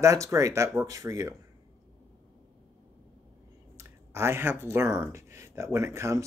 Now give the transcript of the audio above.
That's great. That works for you. I have learned that when it comes